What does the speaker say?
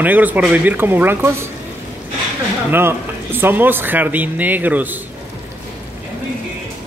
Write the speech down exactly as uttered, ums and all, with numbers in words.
¿Negros para vivir como blancos? No, somos jardinegros.